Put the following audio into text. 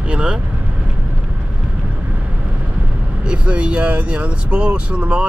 You know, if the you know, the spoils from the mine.